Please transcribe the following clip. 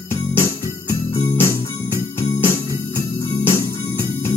(no speech)